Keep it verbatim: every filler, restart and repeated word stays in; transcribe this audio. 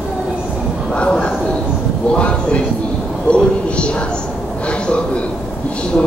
まもなくごばん線に当駅始発快速西宮。